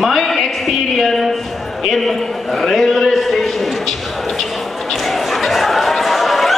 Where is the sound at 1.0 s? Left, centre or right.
Centre.